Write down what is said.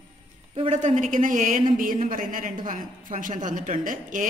ഇപ്പോൾ ഇവിടെ തന്നിരിക്കുന്ന എ എന്നും ബി എന്നും പറയുന്ന രണ്ട് ഫംഗ്ഷൻ തന്നിട്ടുണ്ട്. എ.